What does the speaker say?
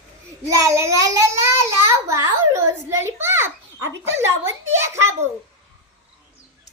লা লা লা লা লা লা, ওয়াও, রোজ ললিপপ! আমি তো লবণ দিয়ে খাবো।